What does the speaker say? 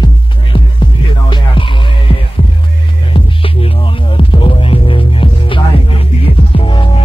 Shit on out your ass. Shit on out your ass. Thank you, bitch.